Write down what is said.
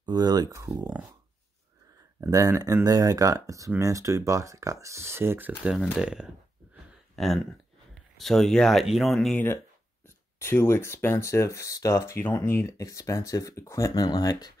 Really cool. And then in there I got some mystery box. I got 6 of them in there. And so yeah, you don't need too expensive stuff. You don't need expensive equipment like